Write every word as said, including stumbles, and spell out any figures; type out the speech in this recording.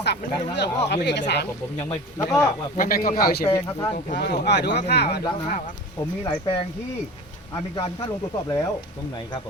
ศัพท์มันไม่รู้เรื่องขอเป็นเอกสาร ผมผมยังไม่ แล้วก็ ว่า ผมมีหลายแปลงครับท่านผม อ่าดูคร่าวๆอ่ะดูคร่าวๆครับ ผมมีหลายแปลงที่อ่ามีการท่านลงตรวจสอบแล้ว ตรงไหนครับ